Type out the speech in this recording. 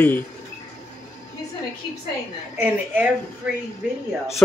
He's gonna keep saying that. In every video.